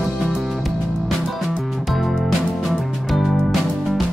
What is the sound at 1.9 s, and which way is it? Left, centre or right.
Music, centre.